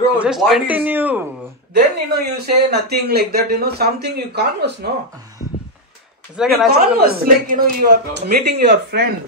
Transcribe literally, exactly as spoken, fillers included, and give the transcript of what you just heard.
Just continue. Then you know you say nothing like that. You know something you converse, no? It's like a You natural converse, like you know you are meeting your friend.